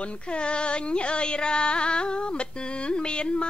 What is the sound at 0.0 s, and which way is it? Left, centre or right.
Music, left.